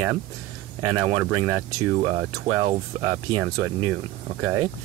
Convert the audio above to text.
And I want to bring that to 12 p.m., so at noon, okay?